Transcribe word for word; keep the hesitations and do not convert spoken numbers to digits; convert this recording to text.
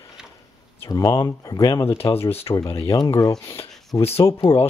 So her mom, her grandmother tells her a story about a young girl who was so poor all